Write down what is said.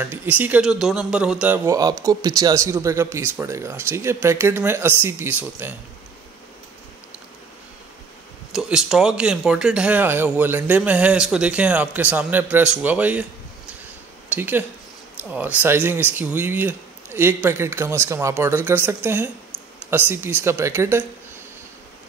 इसी का जो 2 नंबर होता है वो आपको 85 रुपये का पीस पड़ेगा, ठीक है। पैकेट में 80 पीस होते हैं। तो स्टॉक ये इम्पोर्टेड है, आया हुआ लंडे में है। इसको देखें, आपके सामने प्रेस हुआ हुआ ये, ठीक है, और साइजिंग इसकी हुई हुई है। एक पैकेट कम अज़ कम आप ऑर्डर कर सकते हैं, 80 पीस का पैकेट है।